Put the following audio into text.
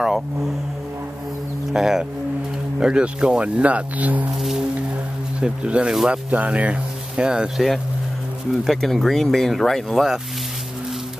They're just going nuts. See if there's any left on here. Yeah, see, I've been picking green beans right and left.